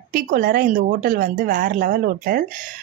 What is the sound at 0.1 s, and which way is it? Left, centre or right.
A woman's voice, right.